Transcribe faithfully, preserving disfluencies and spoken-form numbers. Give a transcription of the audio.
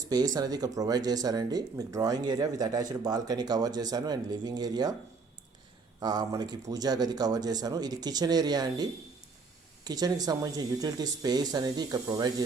Space అనేది ఇక్కడ provide చేశారండి. మీకు drawing area with attached balcony cover చేశాను. And living area, మనకి పూజా గది కవర్ చేశాను. ఇది కిచెన్ ఏరియా అండి. కిచెన్కి సంబంధించిన యూటిలిటీ స్పేస్ అనేది ఇక్కడ ప్రొవైడ్.